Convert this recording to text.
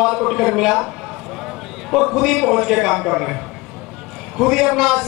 को टिकट मिला और खुद ही पहुंच के काम करने, खुद ही अपना।